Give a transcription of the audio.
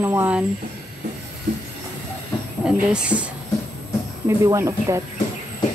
One. And there's maybe one of that.